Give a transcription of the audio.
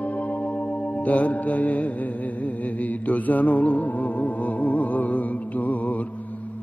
Dərdə dözən olubdur.